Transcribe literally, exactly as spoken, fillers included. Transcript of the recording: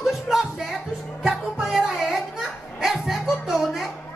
Dos projetos que a companheira Edna executou, né?